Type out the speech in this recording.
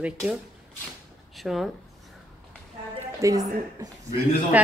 Bekliyor. Şu an Deniz'in Beni ne zaman?